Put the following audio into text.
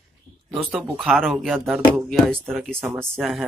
दोस्तों बुखार हो गया, दर्द हो गया, इस तरह की समस्या है।